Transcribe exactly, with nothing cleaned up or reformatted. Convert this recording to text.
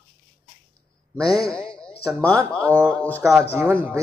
में सम्मान और उसका जीवन।